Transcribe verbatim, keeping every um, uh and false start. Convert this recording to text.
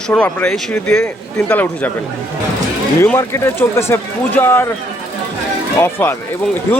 Showroom, আপনারা এই সিঁড়ি দিয়ে তিনতলা উঠে যাবেন। নিউ মার্কেটে চলতেছে পূজার অফার এবং হিউজ।